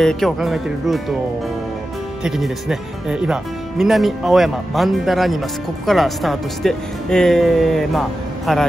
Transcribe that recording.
今日考えているルート的にですね、今南青山曼荼羅にいます。ここからスタートして、まあ原